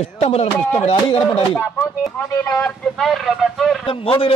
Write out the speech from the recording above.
ഇഷ്ടം പോലെ കിടപ്പുണ്ട്, ഇഷ്ടം പോലെ. അരി കിടപ്പുണ്ട്, അരിയിൽ.